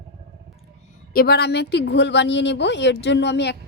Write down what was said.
এবার আমি একটি ঘোল বানিয়ে নেব। এর জন্য আমি এক